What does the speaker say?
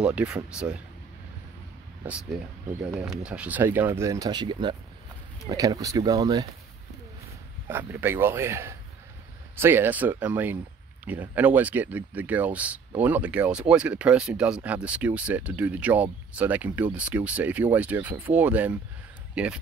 Lot different. So that's, yeah, we go there. Natasha's, how you going over there, Natasha? Getting that mechanical skill going there? A bit of B-roll here. So yeah, that's I mean, you know, and always get the girls, or not the girls, always get the person who doesn't have the skill set to do the job so they can build the skill set. If you always do everything for them, you know, if